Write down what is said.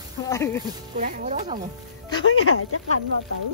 Cô đang ăn ở đó không à? Tối ngày chắc anh bao tử.